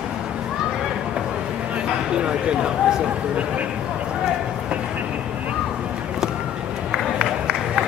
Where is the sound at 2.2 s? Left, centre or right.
Centre.